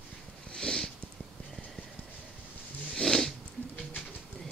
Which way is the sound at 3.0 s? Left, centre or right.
Centre.